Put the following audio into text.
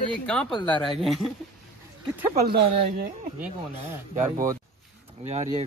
ये कहाँ पलदा रह गए, कितने पलदा रह गए? ये कौन है यार? बहुत यार ये।